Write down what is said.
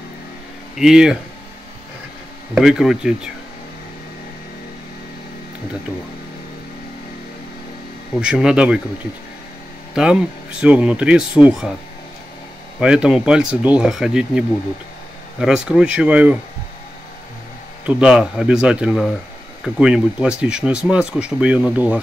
И выкрутить вот эту. В общем, надо выкрутить. Там все внутри сухо, поэтому пальцы долго ходить не будут. Раскручиваю. Туда обязательно какую-нибудь пластичную смазку, чтобы ее надолго.